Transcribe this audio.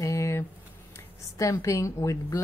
stamping with